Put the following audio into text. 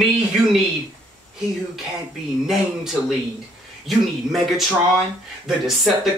Me, you need he who can't be named to lead. You need Megatron, the Decepticons.